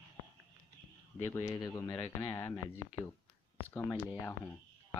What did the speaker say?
देखो ये देखो मेरा कहना है मैजिक क्यूब, इसको मैं ले आया हूँ।